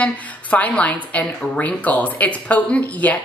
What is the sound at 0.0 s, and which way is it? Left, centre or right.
A woman's voice, centre.